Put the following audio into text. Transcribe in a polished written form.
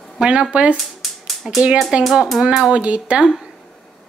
Bueno, pues aquí ya tengo una ollita.